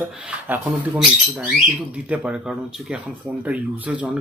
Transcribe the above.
এখন অবধি কোনো ইস্যু দেয়নি, কিন্তু দিতে পারে, কারণ হচ্ছে কি এখন ফোনটার ইউজেজ অনেক।